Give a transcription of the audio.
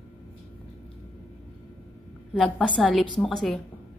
Lagpas sa lips mo kasi.